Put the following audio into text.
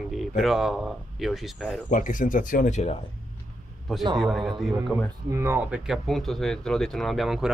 Però io ci spero. Qualche sensazione ce l'hai? Positiva, No, negativa, come? No, perché appunto, se te l'ho detto, non abbiamo ancora